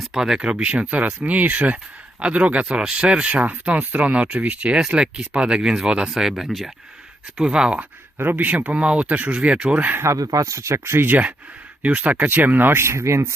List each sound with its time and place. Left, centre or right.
0.0 s a sound: centre
0.3 s speech: centre
7.8 s speech: right
10.2 s speech: right
11.0 s speech: right